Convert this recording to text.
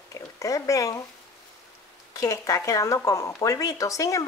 Que ustedes ven que está quedando como un polvito. Sin embargo,